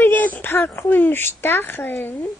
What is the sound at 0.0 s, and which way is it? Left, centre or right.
Speech, left.